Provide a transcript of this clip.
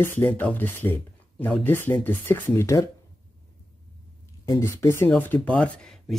This length of the slab. Now this length is 6 meter. In the spacing of the bars, we